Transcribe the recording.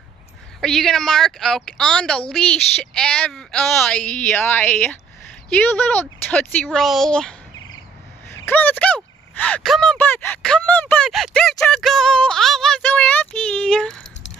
Are you gonna mark? Oh, on the leash. Oh, yay. You little Tootsie Roll. Come on, let's go. Come on, bud. Come on, bud. There you go. Oh, I'm so happy.